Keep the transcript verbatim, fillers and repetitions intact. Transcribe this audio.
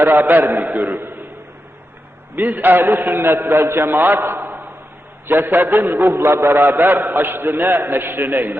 Beraber mi görür? Biz ehli sünnet vel cemaat cesedin ruhla beraber haşrine, neşrine inanırız.